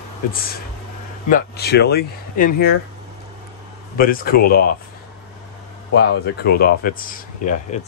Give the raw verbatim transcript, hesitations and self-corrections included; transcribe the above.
It's not chilly in here, but it's cooled off. Wow, is it cooled off? It's, yeah, it's.